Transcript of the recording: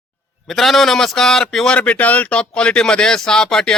मित्रांनो नमस्कार. Pure beetle top क्वालिटीमध्ये सहा पाटी.